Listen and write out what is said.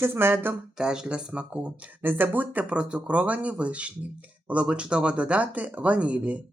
З медом теж для смаку. Не забудьте про цукровані вишні. Було би чудово додати ванілі.